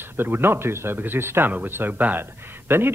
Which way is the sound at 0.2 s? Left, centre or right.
Right.